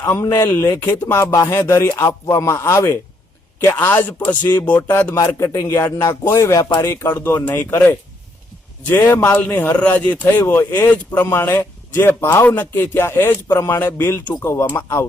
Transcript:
અમને લેખિતમાં બાહેધરી આપવામાં આવે કે આજ પછી બોટાદ માર્કેટિંગ યાર્ડના કોઈ વેપારી કડદો નહીં કરે. જે માલની હરરાજી થઈ હોય એ જ પ્રમાણે, જે ભાવ નક્કી થયા એ જ પ્રમાણે બિલ ચૂકવવામાં આવશે.